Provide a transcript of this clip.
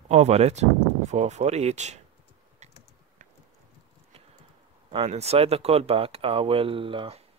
Over it for each, and inside the callback I will